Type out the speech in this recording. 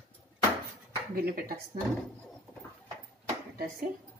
గిన్నె పెట్టేస్తున్నాను. పెట్టేసి.